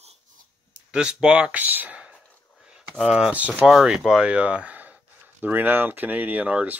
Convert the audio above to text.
This box, Safari by the renowned Canadian artist.